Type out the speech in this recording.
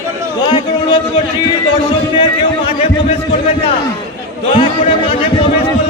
দয়া করে অনুরোধ করছি, দর্শকদের কেউ মাঠে প্রবেশ করবেন না। দয়া করে মাঠে প্রবেশ করলে।